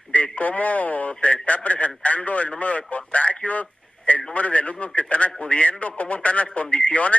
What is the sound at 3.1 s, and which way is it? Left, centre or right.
Radio, left.